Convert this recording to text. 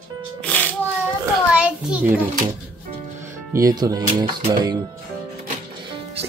ये देखो, ये तो नहीं है स्लाइम।